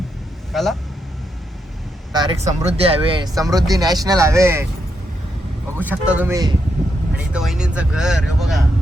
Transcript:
चला, direct Samruddhi highway, Samruddhi national highway बघू शकता तुम्ही. आणि इथं वहिनींचं घर हे बघा.